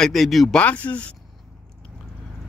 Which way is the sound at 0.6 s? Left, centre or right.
Left.